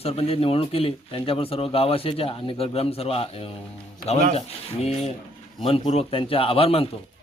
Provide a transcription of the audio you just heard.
सरपंच निवडणूक केली, त्यांच्यावर सर्व गावाशाच्या आणि ग्रामीण सर्व गावांचा मी मनपूर्वक त्यांचा आभार मानतो.